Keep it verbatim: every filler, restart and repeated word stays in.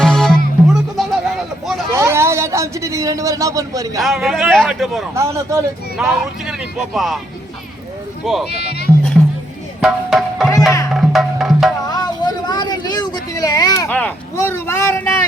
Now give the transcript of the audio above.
உனக்கு தானே வேலை இல்ல, போடா. சரி, என்ன அனுப்பிச்சிட்டு நீங்க ரெண்டு பேரும் என்ன பண்ண போறீங்க? நான் வெங்காயம் வெட்ட போறோம். நான் வேணா தோல் வச்சு நான் உரிச்சுக்கிறேன், நீ போப்பா போ. ஒரு வாரம் லீவு குத்திங்களே. ஆ. ஒரு வாரம்னா.